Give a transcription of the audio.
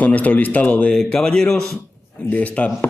Con nuestro listado de caballeros de esta